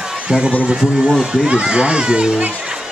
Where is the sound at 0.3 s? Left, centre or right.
Right.